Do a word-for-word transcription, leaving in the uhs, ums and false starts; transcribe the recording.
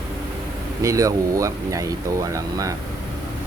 นี่เรือหูครับใหญ่โตอลังมาก